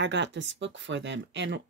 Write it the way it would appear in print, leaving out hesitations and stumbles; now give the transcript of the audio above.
I got this book for them. And